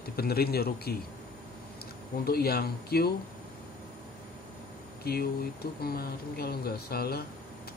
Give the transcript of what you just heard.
Dibenerin ya rugi. Untuk yang Q itu kemarin kalau nggak salah.